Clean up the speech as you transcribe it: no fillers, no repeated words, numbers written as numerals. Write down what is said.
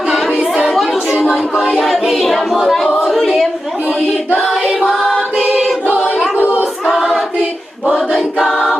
Дивися, дівчинонько, який я моторний. Віддай, мати, доньку з хати, бо донька.